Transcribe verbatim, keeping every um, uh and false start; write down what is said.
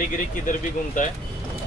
गिरी किधर भी घूमता है।